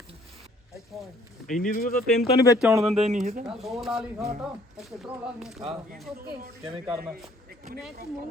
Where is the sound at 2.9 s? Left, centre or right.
Right.